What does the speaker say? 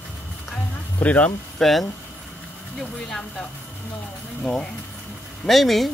อะไรนะ บุรีรัมย์แฟน อยู่บุรีรัมย์แต่ no ไม่มี No. แฟน Maybe.